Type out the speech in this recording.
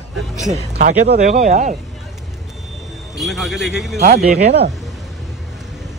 खा के तो देखो यार। तुमने खा के देखे कि नहीं? हाँ देखे ना।